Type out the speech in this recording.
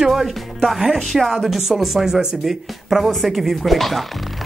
Hoje está recheado de soluções USB para você que vive conectado.